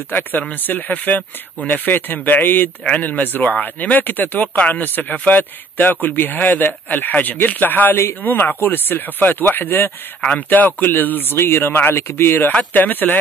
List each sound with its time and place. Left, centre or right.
0.1 s a man's voice: left
12.7 s speech: left